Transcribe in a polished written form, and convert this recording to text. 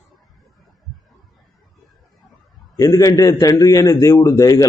ఎందుకంటే తండ్రి అయిన దేవుడు దయగల.